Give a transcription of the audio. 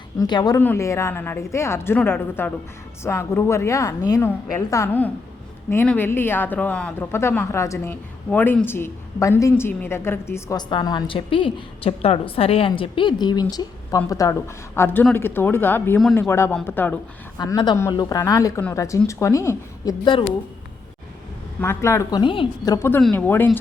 ఇంకెవరునూ లేరా అని అడిగితే అర్జునుడు అడుగుతాడు, గురువర్య నేను వెళ్తాను, నేను వెళ్ళి ఆ ద్రుపద మహారాజుని ఓడించి బంధించి మీ దగ్గరకు తీసుకొస్తాను అని చెప్పి చెప్తాడు. సరే అని చెప్పి దీవించి పంపుతాడు. అర్జునుడికి తోడుగా భీముణ్ణి కూడా పంపుతాడు. అన్నదమ్ముళ్ళు ప్రణాళికను రచించుకొని ఇద్దరు మాట్లాడుకొని ద్రుపదుణ్ణి.